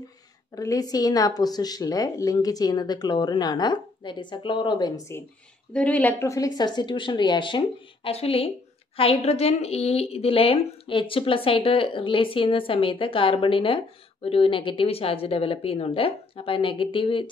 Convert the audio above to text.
Release ചെയ്യുന്ന ആ പൊസിഷനിൽ ലിങ്ക് ചെയ്യുന്നത് ക്ലോറിനാണ്. That is a chlorobenzene. ഇതൊരു electrophilic substitution reaction. Actually hydrogen ഈ ഇതിലെ H+ ആയിട്ട് റിലീസ് ചെയ്യുന്ന സമയത്ത് കാർബണിന് ഒരു negative charge develop ചെയ്യുന്നുണ്ട്. അപ്പോൾ ആ നെഗറ്റീവ്